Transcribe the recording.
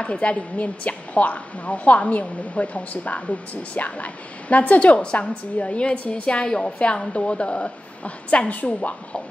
可以在里面讲话，然后画面我们也会同时把它录制下来。那这就有商机了，因为其实现在有非常多的战术网红。